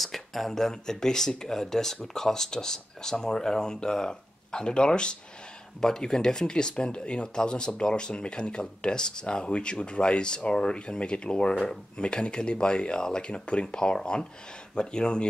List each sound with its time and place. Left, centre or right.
0.0 s speech: centre; by 15.2 s left